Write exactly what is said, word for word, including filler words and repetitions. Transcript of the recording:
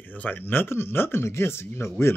It was like nothing, nothing against, you know, Willie.